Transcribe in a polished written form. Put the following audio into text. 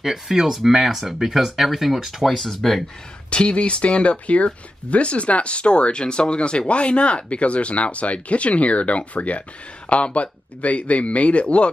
It feels massive because everything looks twice as big. TV stand up here. This is not storage, and someone's going to say, why not? Because there's an outside kitchen here, don't forget. But they made it look